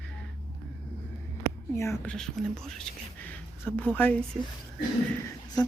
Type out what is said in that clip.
Як же ж вони, божечки, забуваюся.